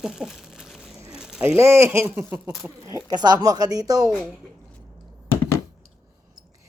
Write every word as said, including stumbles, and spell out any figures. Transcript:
Aileen! Kasama ka dito.